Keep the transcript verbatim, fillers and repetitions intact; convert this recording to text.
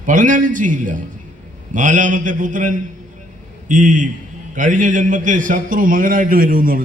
പറഞ്ഞാലും ചെയ്യില്ല. നാലാമത്തെ പുത്രൻ ഈ കഴിഞ്ഞ ജന്മത്തെ ശത്രു മകനായിട്ട് വരുമെന്ന് പറഞ്ഞു.